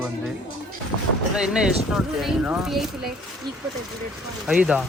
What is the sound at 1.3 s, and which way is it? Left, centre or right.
Speech, centre.